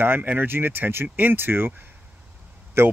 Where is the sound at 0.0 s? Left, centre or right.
Right.